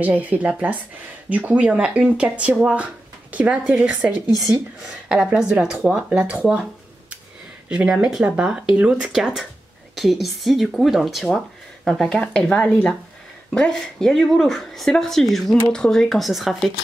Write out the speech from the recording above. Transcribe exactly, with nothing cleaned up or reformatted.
J'avais fait de la place. Du coup, il y en a une quatre tiroirs qui va atterrir celle ici, à la place de la trois. La trois, je vais la mettre là-bas. Et l'autre quatre, qui est ici, du coup, dans le tiroir, dans le placard, elle va aller là. Bref, il y a du boulot. C'est parti, je vous montrerai quand ce sera fait.